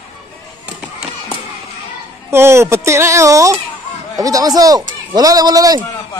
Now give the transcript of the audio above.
Oh, petik naik oh. Tapi tak masuk. Bola lain, bola lain.